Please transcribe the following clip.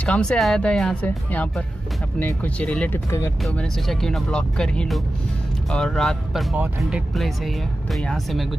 काम से आया था यहाँ पर अपने कुछ रिलेटिव के घर, तो मैंने सोचा क्यों ना ब्लॉग कर ही लूँ। और रात पर बहुत हंटेड प्लेस है ये, तो यहाँ से मैं।